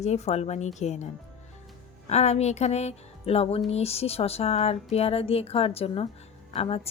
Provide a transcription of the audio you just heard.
ফল বানিয়ে খেয়ে নেন। আর আমি এখানে লবণ নিয়ে এসেছি শসা আর পেয়ারা দিয়ে খাওয়ার জন্য। আমার।